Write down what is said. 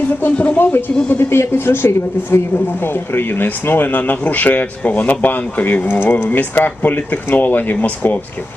Закон про мови, чи ви будете якось розширювати свої вимоги? України існує на Грушевського, на Банковій, в мізках політтехнологів московських.